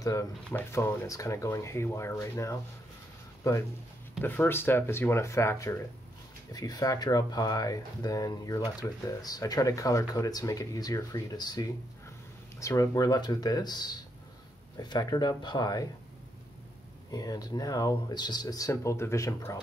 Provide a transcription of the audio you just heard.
My phone is kind of going haywire right now. But the first step is you want to factor it. If you factor out pi, then you're left with this. I try to color code it to make it easier for you to see. So we're left with this. I factored out pi, and now it's just a simple division problem.